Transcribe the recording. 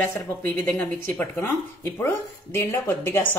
పెసరపప్పు ఈ విధంగా మిక్సీ పట్టుకున్నాం. ఇప్పుడు దీనిలో కొద్దిగా